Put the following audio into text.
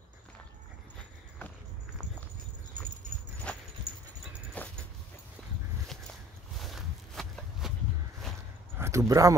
A tu brama.